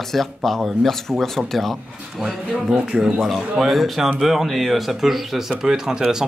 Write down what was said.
Par Merce Fourrure sur le terrain. Donc voilà. Ouais, donc c'est un burn et ça peut être intéressant.